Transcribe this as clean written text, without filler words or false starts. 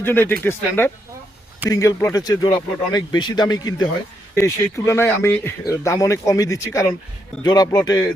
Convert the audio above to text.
জন্য এটি একটি স্ট্যান্ডার্ড। সিঙ্গেল প্লটের চেয়ে জোড়া প্লট অনেক বেশি দামে কিনতে হয়। সেই তুলনায় আমি দাম অনেক কমই দিচ্ছি, কারণ জোড়া প্লটে।